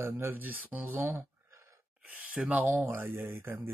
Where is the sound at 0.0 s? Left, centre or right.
Right.